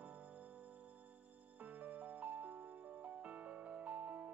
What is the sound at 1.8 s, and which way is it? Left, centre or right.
Music, right.